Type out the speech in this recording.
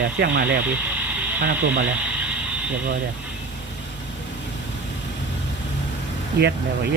เสียงมาแล้วพี่ มานักตัวมาแล้ว เรียบร้อยแล้ว เอียดแล้วเอียด